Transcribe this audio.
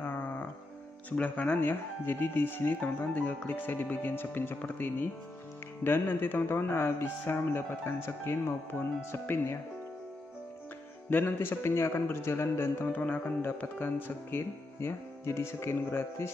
sebelah kanan ya. Jadi di sini teman-teman tinggal klik saja di bagian spin seperti ini. Dan nanti teman-teman bisa mendapatkan skin maupun spin ya. Dan nanti spinnya akan berjalan dan teman-teman akan mendapatkan skin ya. Jadi skin gratis.